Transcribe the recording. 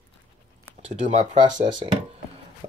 to do my processing.